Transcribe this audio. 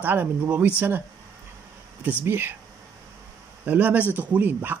وتعالى من 400 سنة بتسبيح. قال لها ماذا تقولين بحق؟